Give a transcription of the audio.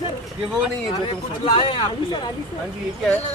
ये वो नहीं है जो तुम कुछ लाए हैं आपके लिए। हाँ जी, ये क्या है?